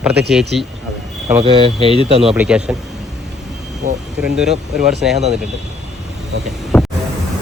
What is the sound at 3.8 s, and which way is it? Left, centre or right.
Speech, right.